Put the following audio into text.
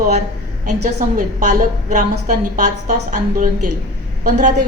पवार यांच्यासमवेत पालक, ग्रामस्थांनी 5 तास आंदोलन केले. 15 ते.